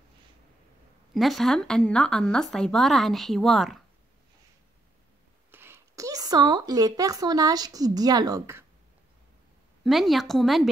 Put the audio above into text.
نفهم أن النص عبارة عن حوار. Qui sont les personnages qui dialoguent؟ من يقومان؟